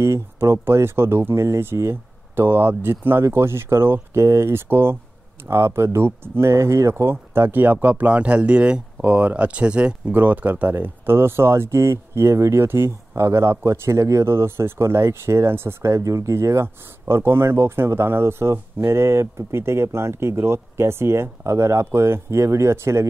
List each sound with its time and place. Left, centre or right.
0.0 s speech: right